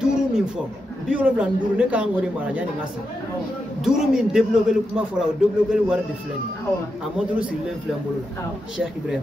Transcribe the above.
5 min fɔ, 75, ne kan k'o de mara yanni n ka sa. 5 min débloquer kuma fɔra, o débloquer wari de filɛ nin ye. A montre sirilen filɛ n bolo la. Cheikh Ibrahim.